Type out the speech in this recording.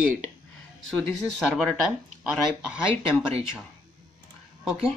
So this is server time or high temperature. Okay.